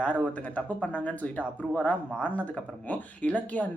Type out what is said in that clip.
வேற ஒருத்தங்க தப்பு பண்ணாங்கன்னு சொல்லிட்டு அப்ரூவரா மாறினதுக்கு அப்புறமும் இலக்கியா.